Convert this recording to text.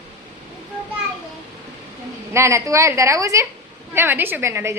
ના ના, તું હાલ, તારે આવું છે? લેવા દિશુબેન લઈ.